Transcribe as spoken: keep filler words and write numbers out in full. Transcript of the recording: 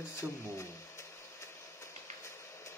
Sương mù.